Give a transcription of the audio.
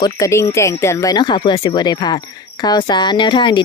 กดกระดิ่งแจ้งเตือนไว้เนาะค่ะ เพื่อสิบ่ได้พลาดข่าวสารแนวทาง